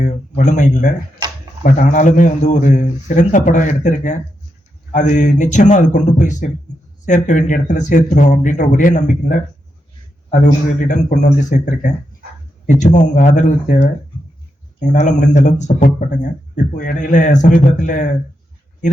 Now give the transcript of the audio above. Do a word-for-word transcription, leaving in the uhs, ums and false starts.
வலிமை இல்லை. பட் ஆனாலுமே வந்து ஒரு சிறந்த படம் எடுத்திருக்கேன். அது நிச்சயமாக அது கொண்டு போய் சே- சேர்க்க வேண்டிய இடத்துல சேர்த்துரும் அப்படின்ற ஒரே நம்பிக்கையில் அது உங்களிடம் கொண்டு வந்து சேர்த்துருக்கேன். நிச்சயமாக உங்கள் ஆதரவு தேவை. உங்களால் முடிந்த அளவுக்கு சப்போர்ட் பண்ணுங்க. இப்போ இடையில சமீபத்தில்.